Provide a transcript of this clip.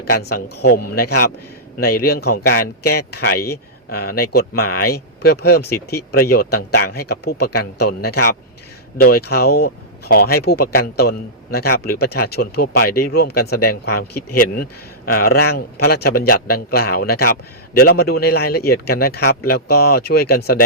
กันสังคมนะครับ ในเรื่องของการแก้ไข ในกฎหมายเพื่อเพิ่มสิทธิประโยชน์ต่างๆ ให้กับผู้ประกันตนนะครับ โดยเขาขอให้ผู้ประกันตนนะครับ หรือประชาชนทั่วไปได้ร่วมกันแสดงความคิดเห็น ร่างพระราชบัญญัติดังกล่าวนะครับ เดี๋ยวเรามาดูในรายละเอียดกันนะครับ แล้วก็ช่วยกันแสดง